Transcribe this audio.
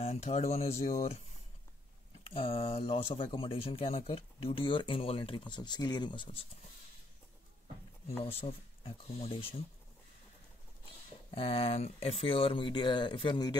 And third one is your loss of accommodation can occur due to your involuntary muscles, ciliary muscles. Loss of accommodation. And if your medial